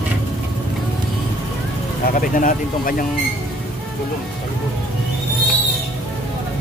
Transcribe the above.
Kakabit na natin tong kanyang gulong sa likod.